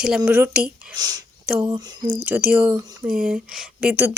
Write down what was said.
ছিলাম রুটি। তো যদিও বিদ্যুৎ।